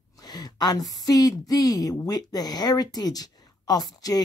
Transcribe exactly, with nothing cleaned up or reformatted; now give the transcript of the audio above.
and feed thee with the heritage of Jacob.